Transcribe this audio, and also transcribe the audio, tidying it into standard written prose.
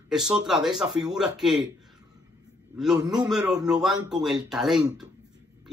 Es otra de esas figuras que los números no van con el talento.